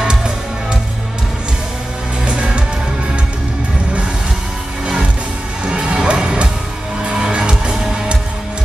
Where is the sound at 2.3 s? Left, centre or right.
Right.